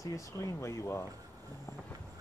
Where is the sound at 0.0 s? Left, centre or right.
Left.